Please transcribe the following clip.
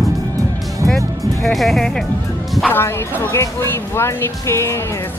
자, 이 조개구이 무한리필.